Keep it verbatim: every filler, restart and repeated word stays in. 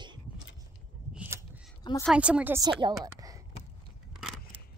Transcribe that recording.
I'm gonna find somewhere to set y'all up.